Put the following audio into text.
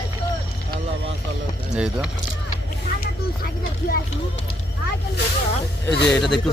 এই তো, এই যে এটা দেখতে।